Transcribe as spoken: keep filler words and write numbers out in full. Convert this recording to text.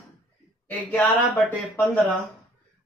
ग्यारह बटे पंद्रह।